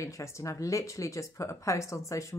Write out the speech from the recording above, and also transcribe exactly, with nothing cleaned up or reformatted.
Interesting. I've literally just put a post on social